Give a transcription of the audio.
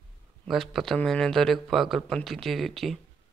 Guys पता मैंने इधर एक पागलपंती दे दी थी।